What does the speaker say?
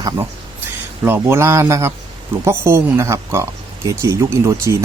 ครับเนาะ หล่อโบราณนะครับ หลวงพ่อคงนะครับ ก็เกจิยุคอินโดจีน